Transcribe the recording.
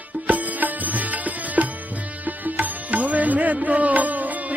હવે મેં તો.